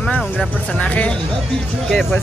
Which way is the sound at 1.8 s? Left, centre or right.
Centre.